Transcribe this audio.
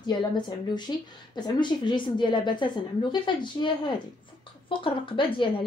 ديالها، ما تعملوشي في الجسم ديالها بتاتا، عملوا غير في هاد الجهة هذه فوق الرقبة ديالها.